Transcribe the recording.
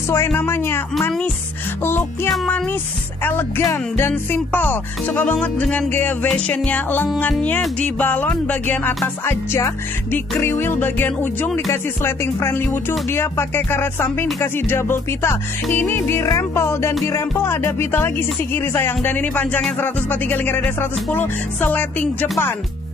Sesuai namanya, manis, looknya manis, elegan dan simple. Suka banget dengan gaya fashionnya, lengannya di balon bagian atas aja, di kriwil bagian ujung dikasih sleting friendly lucu, dia pakai karet samping dikasih double pita. Ini dirempel dan dirempel ada pita lagi sisi kiri sayang. Dan ini panjangnya 143, lingkar dada 110, sleting Jepang.